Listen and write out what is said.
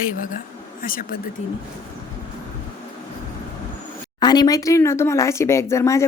हे बघा अशा पद्धतीने. आणि मैत्रिणींनो, तुम्हाला अशी बॅग जर माझ्या